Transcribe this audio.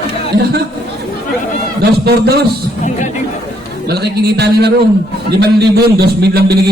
Dos por dos. Malaki kinita nila roon. 5,000 yun, 2,000 lang binigay.